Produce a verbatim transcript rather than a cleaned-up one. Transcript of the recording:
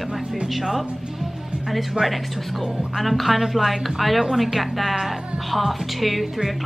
At my food shop, and it's right next to a school, and I'm kind of like, I don't want to get there half two, three o'clock.